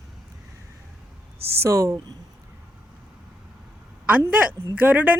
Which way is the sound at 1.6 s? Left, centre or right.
Right.